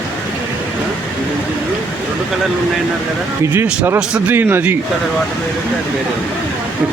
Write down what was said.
రెండు కలర్లు ఉన్నాయన్నారు కదా. ఇది సరస్వతి నది. కలర్ వాటర్ వేరే ఉంది, అది వేరే ఉంది.